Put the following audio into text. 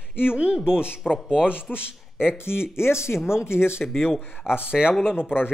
E um dos propósitos é que esse irmão que recebeu a célula no projeto